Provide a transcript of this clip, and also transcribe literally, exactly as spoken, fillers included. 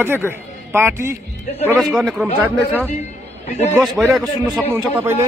अझै पार्टी प्रवेश गर्ने क्रम जारी नै छ। उद्घोष भइरहेको सुन्न सक्नुहुन्छ तपाईँले।